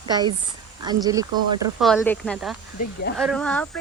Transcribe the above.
Guys, Anjali को waterfall देखना था। दिख गया। और वहाँ पे।